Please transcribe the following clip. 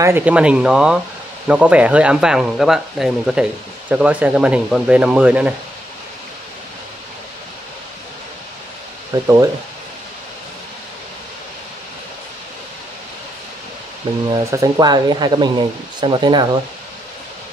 Thì cái màn hình nó có vẻ hơi ám vàng các bạn. Đây mình có thể cho các bác xem cái màn hình con V50 nữa này. Hơi tối. Mình so sánh qua cái hai cái màn hình này xem nó thế nào thôi.